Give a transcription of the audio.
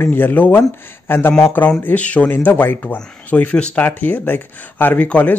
In yellow one, and the mock round is shown in the white one. So if you start here, like RV College.